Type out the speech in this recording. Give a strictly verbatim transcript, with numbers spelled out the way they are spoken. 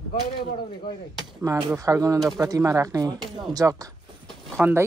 महागुरु फाल्गुनन्द प्रतिमा राख्ने जग खन्दै।